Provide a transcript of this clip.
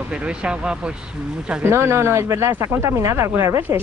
Pero esa agua, pues muchas veces. No, no, no, es verdad, está contaminada algunas veces.